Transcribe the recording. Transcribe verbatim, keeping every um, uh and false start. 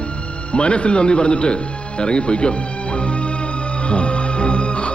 മനസ്സിൽ നന്ദി പറഞ്ഞിട്ട് ഇറങ്ങിപ്പോയിക്കോ.